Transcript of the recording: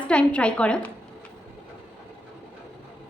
Time try করা।